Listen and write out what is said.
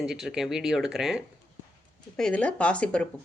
செஞ்சிட்ருக்கேன், video எடுக்கிறேன். இப்போ இதில் பாசிப்பருப்பு.